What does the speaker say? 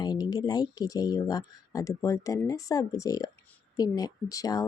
ആയെങ്കിൽ ലൈക്ക് ചെയ്യുക, അതുപോലെ തന്നെ സബ് ചെയ്യുക. പിന്നെ ഇൻഷാ.